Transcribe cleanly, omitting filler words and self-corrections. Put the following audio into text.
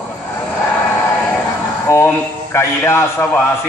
ഓം കൈലാസവാസി.